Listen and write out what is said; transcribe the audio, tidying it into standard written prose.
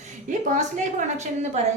ഈ past life connection എന്ന് പറയുന്നത്.